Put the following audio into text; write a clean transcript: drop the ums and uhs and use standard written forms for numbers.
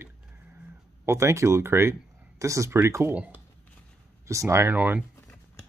Well, thank you, Loot Crate. This is pretty cool. Just an iron-on.